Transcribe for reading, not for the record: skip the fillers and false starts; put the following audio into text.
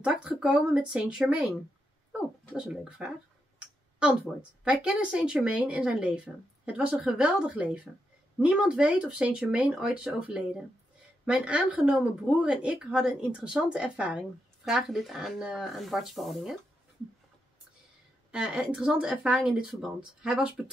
Contact gekomen met Saint Germain? Oh, dat is een leuke vraag. Antwoord. Wij kennen Saint Germain en zijn leven. Het was een geweldig leven. Niemand weet of Saint Germain ooit is overleden. Mijn aangenomen broer en ik hadden een interessante ervaring. Vragen dit aan Bart Spalding, hè? Een interessante ervaring in dit verband. Hij was